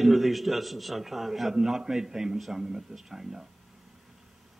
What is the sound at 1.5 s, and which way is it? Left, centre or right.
A man's voice, centre.